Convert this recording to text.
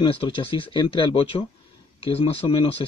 Nuestro chasis entre al bocho, que es más o menos.